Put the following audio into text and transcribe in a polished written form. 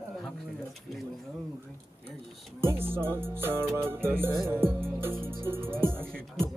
Actually, that's cool. Sunrise with the sand. Actually cool.